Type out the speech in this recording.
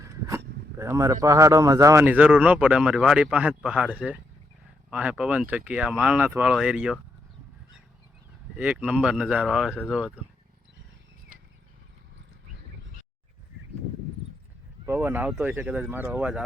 અમારે પહાડોમાં જવાની જરૂર ન પડે, અમારી વાડી પાસે જ પહાડ છે. પાસે પવન ચક્કી, આ માળનાથ વાળો એરિયો, એક નંબર નજારો આવે છે. જોવો તમે, પવન આવતો હોય છે, કદાચ મારો અવાજ.